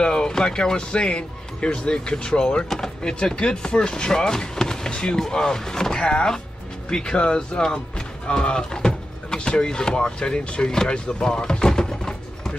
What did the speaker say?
So, like I was saying, here's the controller. It's a good first truck to have because, let me show you the box. I didn't show you guys the box. Here's